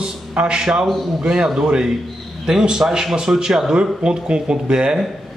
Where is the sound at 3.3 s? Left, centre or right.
Centre.